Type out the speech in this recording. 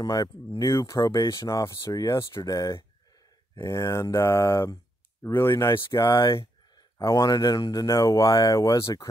My new probation officer yesterday, and really nice guy. I wanted him to know why I was a